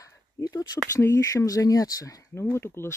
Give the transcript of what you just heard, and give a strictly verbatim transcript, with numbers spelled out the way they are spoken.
И тут, собственно, ищем заняться. Ну вот около.